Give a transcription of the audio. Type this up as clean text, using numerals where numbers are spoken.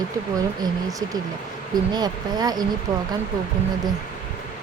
പോലും എണീച്ചിട്ടില്ല. പിന്നെ എപ്പഴാ ഇനി പോകാൻ പോകുന്നത്?